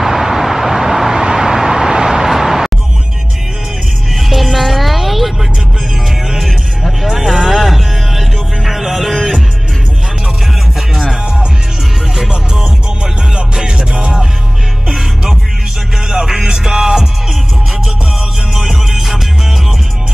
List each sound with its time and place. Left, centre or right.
0.0 s vehicle: centre
4.2 s music: centre
6.8 s vehicle: centre
7.2 s music: centre
12.3 s music: right
16.1 s music: centre
18.5 s music: centre